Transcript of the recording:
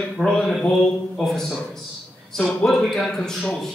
Rolling a ball of a surface. So what we can control